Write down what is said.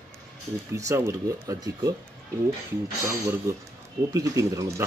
OPचा वर्ग अधिक OQचा वर्ग. OP किती मित्रांनो?